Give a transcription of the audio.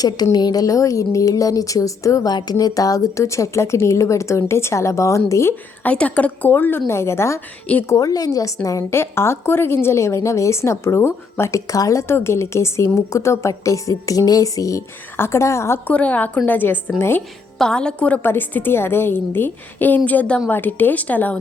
చెట్టు నీడలో ఈ నీళ్ళని చూస్తూ వాటిని తాగుతూ చెట్లకి నీళ్లు పెడుతూ ఉంటే చాలా బాగుంది. అయితే అక్కడ కోళ్ళు ఉన్నాయి కదా, ఈ కోళ్ళు ఏం చేస్తున్నాయంటే ఆకుకూర గింజలు ఏవైనా వేసినప్పుడు వాటి కాళ్ళతో గెలికేసి ముక్కుతో పట్టేసి తినేసి అక్కడ ఆకుకూర రాకుండా చేస్తున్నాయి. పాలకూర పరిస్థితి అదే అయింది. ఏం చేద్దాం, వాటి టేస్ట్ అలా.